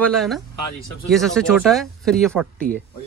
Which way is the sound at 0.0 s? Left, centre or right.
Centre.